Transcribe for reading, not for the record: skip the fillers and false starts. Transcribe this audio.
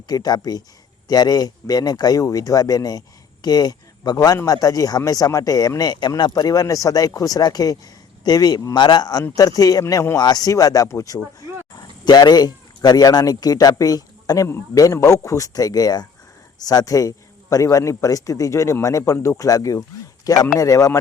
Kit આપી. ત્યારે બેને કહ્યું, વિધવા બેને, કે ભગવાન માતાજી હંમેશા માટે એમને, એમના પરિવારને સદાય ખુશ રાખે તેવી મારા અંતરથી એમને હું આશીર્વાદ આપું છું. ત્યારે કરિયાણાની કીટ આપી અને બેન બહુ ખુશ થઈ ગયા. સાથે પરિવારની પરિસ્થિતિ જોઈને મને પણ દુઃખ લાગ્યું કે અમને રહેવા માટે.